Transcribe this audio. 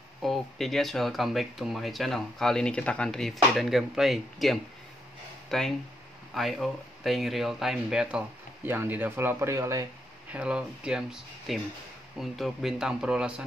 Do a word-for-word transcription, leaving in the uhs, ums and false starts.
Oke guys, welcome back to my channel. Kali ini kita akan review dan gameplay game Tank I O Tank Real Time Battle yang dideveloperi oleh Hello Games Team. Untuk bintang perulasan.